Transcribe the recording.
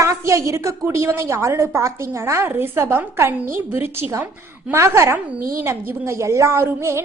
ராசியா இருக்கக்கூடியவங்க யாருன்னு பாத்தீங்கன்னா ரிஷபம், கன்னி, விருச்சிகம், மகரம், மீனம். இவங்க எல்லாருமே.